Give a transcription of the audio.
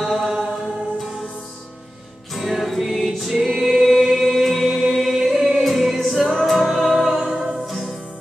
Give me Jesus.